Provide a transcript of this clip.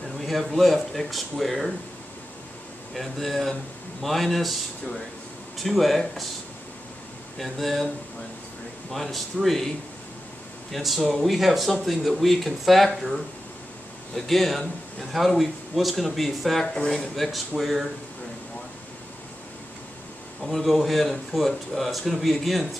And we have left x squared, and then minus 2x, 2x, and then minus 3. Minus 3. And so we have something that we can factor again. And how do we, what's going to be factoring of x squared? 3 and 1. I'm going to go ahead and put, it's going to be again